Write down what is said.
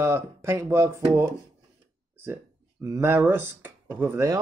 Paintwork for, is it Marusk, or whoever they